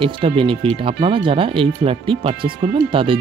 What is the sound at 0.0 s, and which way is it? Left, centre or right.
Speech, centre.